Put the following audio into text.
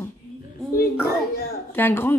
Grand. T'es un grand.